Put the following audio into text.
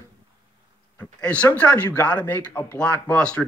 And sometimes you got to make a blockbuster.